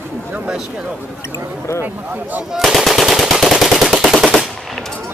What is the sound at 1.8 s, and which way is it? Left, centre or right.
Speech, right.